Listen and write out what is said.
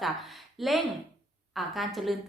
จะเร่งการเจริญ